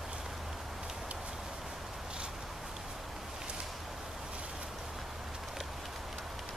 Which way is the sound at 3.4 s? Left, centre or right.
Right.